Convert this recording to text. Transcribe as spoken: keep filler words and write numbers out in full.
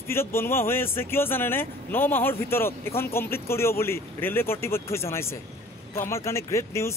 স্পীডত বনোৱা হৈ আছে, কিয় জানেনে? ন মাহৰ ভিতৰত এখন কমপ্লিট কৰিব বুলি ৰেলৱে কৰ্তৃপক্ষই জনাইছে। তো আমাৰ কাৰণে গ্ৰেট নিউজ।